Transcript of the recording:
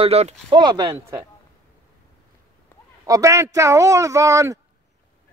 Hol a Bence? A Bence hol van?